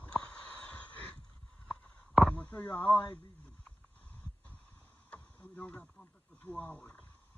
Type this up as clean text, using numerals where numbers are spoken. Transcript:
I'm going to show you how I breed them. So we don't got to pump it for 2 hours.